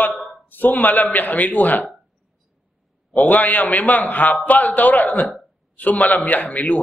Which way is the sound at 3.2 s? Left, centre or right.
Left.